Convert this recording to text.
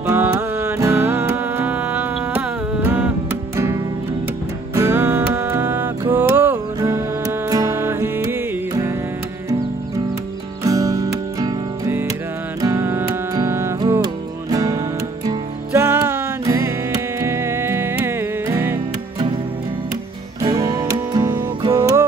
पाना ना खोना ही है, तेरा ना होना जाने क्यों खो।